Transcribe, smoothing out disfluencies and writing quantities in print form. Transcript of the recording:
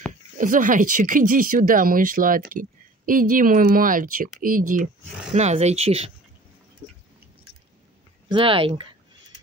Зайчик, иди сюда, мой сладкий. Иди, мой мальчик, иди. На, зайчиш. Зайенька.